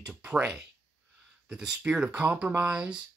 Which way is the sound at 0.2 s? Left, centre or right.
Centre.